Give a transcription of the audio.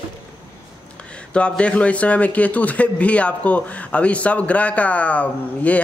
तो आप देख लो इस समय में केतु देव भी आपको अभी सब ग्रह का ये।